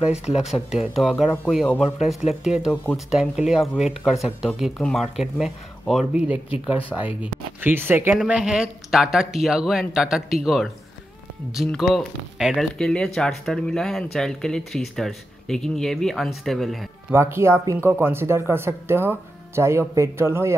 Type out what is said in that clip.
Price लग सकते हैं। तो अगर आपको ये ओवर प्राइस लगती है तो कुछ टाइम के लिए आप वेट कर सकते हो, क्योंकि मार्केट में और भी इलेक्ट्रिक कार्स आएगी। फिर सेकंड में है टाटा टियागो एंड टाटा टिगोर, जिनको एडल्ट के लिए 4 स्टार मिला है एंड चाइल्ड के लिए 3 स्टार्स, लेकिन ये भी अनस्टेबल है। बाकी आप इनको कंसिडर कर सकते हो, चाहे वो पेट्रोल हो या।